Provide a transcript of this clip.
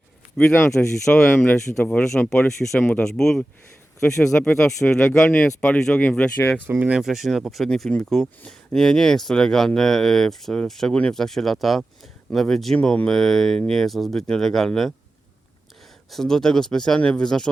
Witam, cześć i czołem, leśnym towarzyszom, po leśniczemu Daszbur. Ktoś się zapytał, czy legalnie jest palić ogień w lesie, jak wspominałem wcześniej na poprzednim filmiku. Nie, nie jest to legalne, szczególnie w trakcie lata. Nawet zimą nie jest to zbytnio legalne. Są do tego specjalnie wyznaczone.